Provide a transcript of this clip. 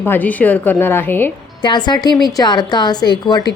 भाजी शेअर करणार आहे. त्यासाठी मी 4 तास 1 वाटी.